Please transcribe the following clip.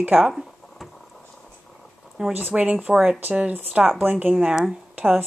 Cup. And we're just waiting for it to stop blinking there. Tell us.